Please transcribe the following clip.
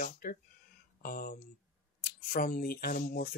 Doctor from the Anamorphic.